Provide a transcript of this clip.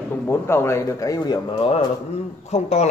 Thùng 4 cầu này được cái ưu điểm của nó là nó cũng không to.